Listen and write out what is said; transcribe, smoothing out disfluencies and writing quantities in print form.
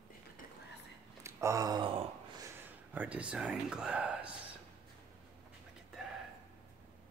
They put the glass in. Oh, our design glass. Look at that.